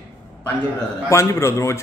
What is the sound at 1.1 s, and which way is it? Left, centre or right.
Speech, left.